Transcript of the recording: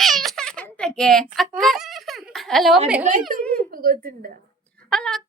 ಎಂತಕ್ಕೆ ಅಕ್ಕ? ಅಲ್ಲ, ಒಮ್ಮೆ. ಗೊತ್ತುಂಡ? ಅಲ್ಲ.